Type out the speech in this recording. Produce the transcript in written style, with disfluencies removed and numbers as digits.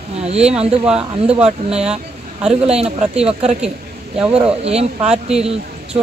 ఏం అందుబాటు ఉన్నాయా, అర్హులైన ప్రతి ఒక్కరికి ఎవరు ఏం పార్టీలు.